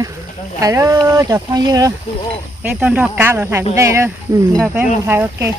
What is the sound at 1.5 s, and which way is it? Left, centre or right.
Speech, right.